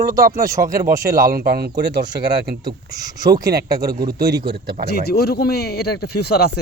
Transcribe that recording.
মূলত আপনার শখের বসে লালন পালন করে দর্শকেরা কিন্তু শৌখিন একটা করে গরু তৈরি করতে পারে। জি জি, ওইরকমই এটা একটা ফিউচার আছে।